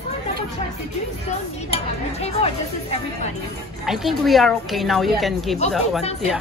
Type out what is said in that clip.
Double check. Did you still need that other table or this is everybody? I think we are okay now. You can give the one. Yeah.